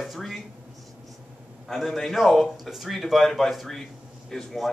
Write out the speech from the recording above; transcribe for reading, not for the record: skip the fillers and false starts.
3, and then they know that 3 divided by 3 is 1.